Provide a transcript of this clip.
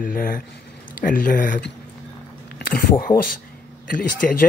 الفحوص الاستعجالية.